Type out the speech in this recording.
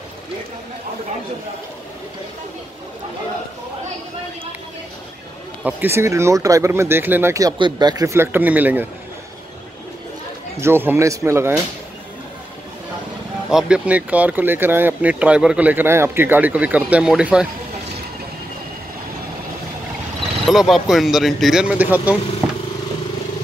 आप किसी भी रेनॉल्ट ट्राइबर में देख लेना कि आपको बैक रिफ्लेक्टर नहीं मिलेंगे जो हमने इसमें लगाए हैं। आप भी अपनी कार को लेकर आएँ, अपनी ट्राइबर को लेकर आएँ, आपकी गाड़ी को भी करते हैं मॉडिफाई। चलो अब आपको अंदर इंटीरियर में दिखाता हूँ।